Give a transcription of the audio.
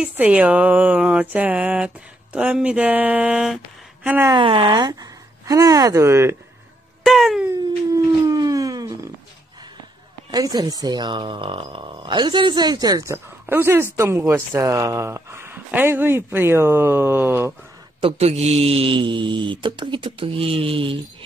있어요. 자, 또 합니다. 하나, 하나, 둘, 딴! 아이고, 잘했어요. 아이고, 잘했어, 아이고, 잘했어. 아이고, 잘했어. 또 무거웠어. 아이고, 이뻐요. 똑똑이, 똑똑이, 똑똑이.